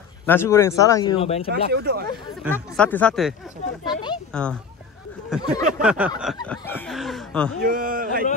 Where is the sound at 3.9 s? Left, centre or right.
Centre.